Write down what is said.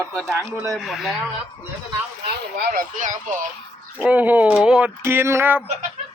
เปิดถังดูเลยหมดแล้วครับเหลือแต่น้ำมะพร้าวกับว้าวเหลือเสื้อครับผม โอ้โห อดกินครับ